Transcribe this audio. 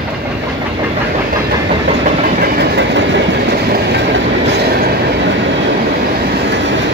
(no speech)